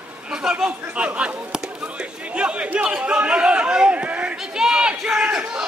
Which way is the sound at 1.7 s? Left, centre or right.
Right.